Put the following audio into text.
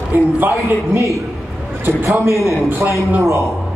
Invited me to come in and claim the role.